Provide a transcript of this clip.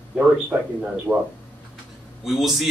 They're expecting that as well. We will see.